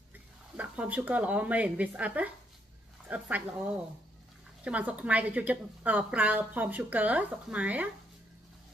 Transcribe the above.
ដាក់ palm sugar ល្អមែនវាស្អិតណាស្អិតសាច់ល្អចាំបានស្រុកខ្មែរគេចូលចិត្តប្រើ palm sugar ស្រុកខ្មែរ។